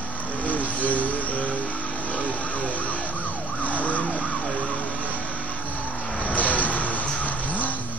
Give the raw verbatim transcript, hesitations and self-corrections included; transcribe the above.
I enjoy when I, I am when I am around nature.